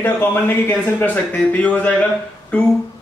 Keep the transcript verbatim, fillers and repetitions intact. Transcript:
Common लेके cancel कर सकते हैं, तो ये हो जाएगा टू।